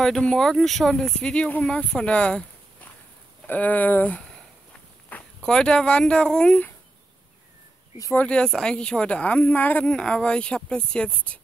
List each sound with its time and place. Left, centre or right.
0.0 s speech: centre
8.3 s speech: centre